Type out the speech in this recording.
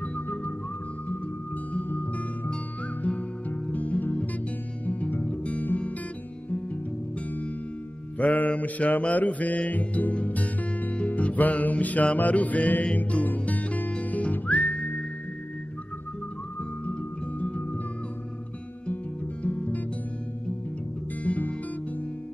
Vamos chamar o vento, vamos chamar o vento.